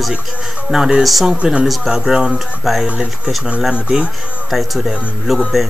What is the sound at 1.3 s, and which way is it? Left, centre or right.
Speech, centre.